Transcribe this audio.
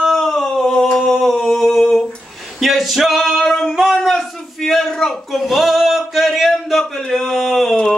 Y echaron mano a su fierro como queriendo pelear.